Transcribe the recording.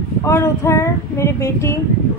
और उधर मेरी बेटी।